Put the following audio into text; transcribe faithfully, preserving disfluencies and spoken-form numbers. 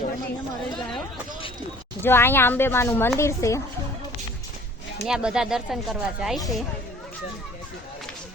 જો અહીંયા અંબેમાનું મંદિર છે, ત્યાં બધા દર્શન કરવા જાય છે.